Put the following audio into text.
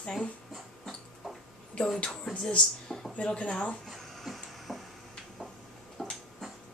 Thing going towards this middle canal.